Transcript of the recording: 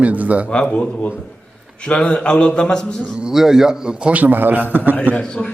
Bizda. Ha, bo'ldi, bo'ldi. Shularni avlodidan emasmisiz? Ya, qo'shni mahalla. Yaxshi.